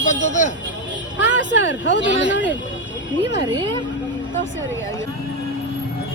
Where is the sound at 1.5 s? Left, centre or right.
Left.